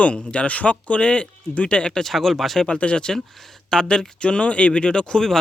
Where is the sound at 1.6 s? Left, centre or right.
Left.